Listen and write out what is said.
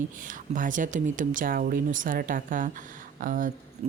भाज्या तुम्ही तुमच्या आवडीनुसार टाका.